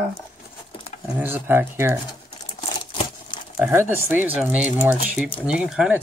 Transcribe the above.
And here's the pack here. I heard the sleeves are made more cheap, and you can kind of